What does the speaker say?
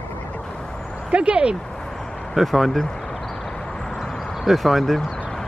Go get him. Go find him. Go find him.